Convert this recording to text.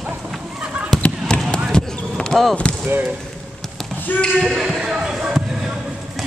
Oh. There.